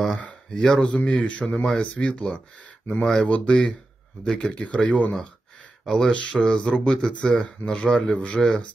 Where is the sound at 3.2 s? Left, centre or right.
Left.